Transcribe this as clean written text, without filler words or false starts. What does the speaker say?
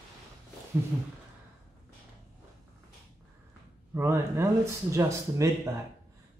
Right, now let's adjust the mid-back.